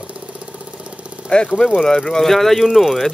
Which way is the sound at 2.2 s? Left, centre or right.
Centre.